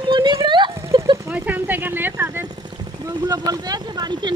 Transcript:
পয়সা আনতে গেলে তাদের বউগুলো বলবে যে বাড়িতে।